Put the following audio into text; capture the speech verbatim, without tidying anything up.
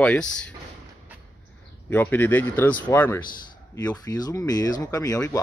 A esse. Eu apelidei de Transformers. E eu fiz o mesmo caminhão igual.